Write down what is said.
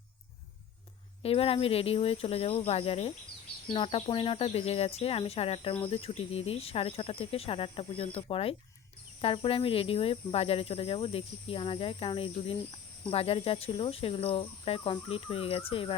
এবার আমি রেডি হয়ে চলে যাব বাজারে। 9টা 8:45 বেজে গেছে। আমি 8:30টার মধ্যে ছুটি দিয়ে দিই। 6:30 থেকে 8:30 পর্যন্ত পড়াই। তারপরে আমি রেডি হয়ে বাজারে চলে যাব, দেখি কি আনা যায়, কারণ এই দুদিন বাজারে যা ছিল সেগুলো প্রায় কমপ্লিট হয়ে গেছে। এবার।